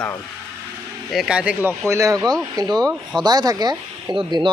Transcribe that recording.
এই কাইটিক লগ কৰিলে হৈ গ'ল, কিন্তু সদায় থাকে, কিন্তু দিনত।